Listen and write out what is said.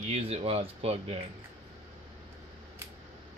Use it while it's plugged in.